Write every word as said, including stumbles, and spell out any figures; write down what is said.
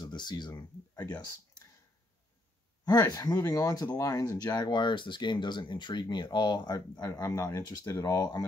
Of the season, I guess. All right, moving on to the Lions and Jaguars. This game doesn't intrigue me at all. I, I, I'm not interested at all. I'm